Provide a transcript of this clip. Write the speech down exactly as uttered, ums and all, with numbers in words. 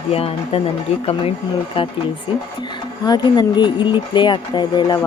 ಇದೆಯಾ ಅಂತ ನನಗೆ ಕಮೆಂಟ್ ಮೂಲಕ ತಿಳಿಸಿ. ಹಾಗೆ ನನಗೆ ಇಲ್ಲಿ ಪ್ಲೇ ಆಗ್ತಾ ಇದೆ ಅಲ್ಲ.